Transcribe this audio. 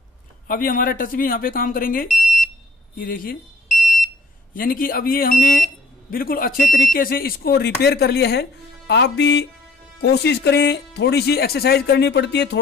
अभी हमारा टच भी यहाँ पे काम करेंगे, ये देखिए, यानी कि अब ये हमने बिल्कुल अच्छे तरीके से इसको रिपेयर कर लिया है। आप भी कोशिश करें, थोड़ी सी एक्सरसाइज करनी पड़ती है।